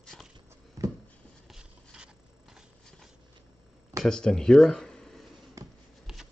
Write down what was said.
Keston Hiura.